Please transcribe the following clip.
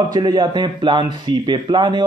अब चले जाते हैं प्लान सी पे। Plan A.